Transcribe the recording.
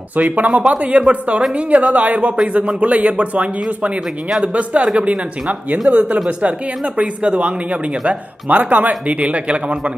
So இப்போ நம்ம பார்த்த இயர்பட்ஸ் தவிர நீங்க ஏதாவது 1000 ரூபாய் பிரைஸ் செக்மெண்ட்குள்ள இயர்பட்ஸ் வாங்கி யூஸ் பண்ணிட்டு இருக்கீங்க, அது பெஸ்ட்டா இருக்கு அப்படின்னு நினைச்சீங்கன்னா எந்த விதத்துல பெஸ்ட்டா இருக்கு, என்ன பிரைஸ்க்கு அது வாங்குனீங்க அப்படிங்கிறத மறக்காம டீடைல்டா கீழே கமெண்ட் பண்ணுங்க.